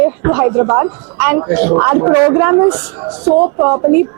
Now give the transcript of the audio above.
To Hyderabad, and our program is so properly.